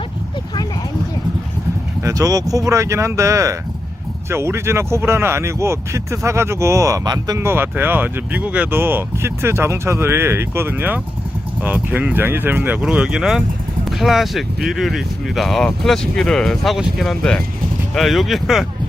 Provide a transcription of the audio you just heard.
What's the kind of engine? 네, 저거 코브라이긴 한데 진짜 오리지널 코브라는 아니고 키트 사가지고 만든 것 같아요. 이제 미국에도 키트 자동차들이 있거든요. 굉장히 재밌네요. 그리고 여기는 클래식 Beetle이 있습니다. 클래식 Beetle 사고 싶긴 한데, 여기는